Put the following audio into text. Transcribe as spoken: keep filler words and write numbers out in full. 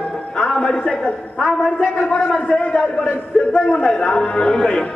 ఆ మడి చెక్కలు ఆ మడి చెక్కలు కూడా మన చేయి జారిపోవడానికి సిద్ధంగా ఉన్నాయిరా. అవునయ్యా.